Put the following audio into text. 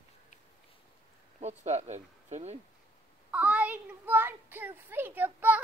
What's that then, Finley? I want to feed the.